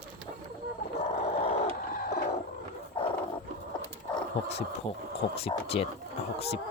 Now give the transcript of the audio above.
66 67 60.